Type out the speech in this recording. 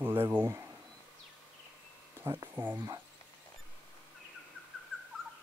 Level platform.